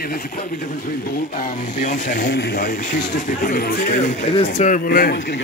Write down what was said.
Yeah, there's quite a big difference between Beyoncé and Halsey, though. She should just be putting it on a streaming platform. It is terrible, eh? No one's going to